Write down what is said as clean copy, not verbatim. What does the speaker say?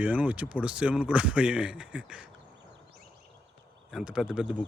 ఏమైనా వచ్చి పొడుస్తేమని కూడా భయమే. ఎంత పెద్ద పెద్ద.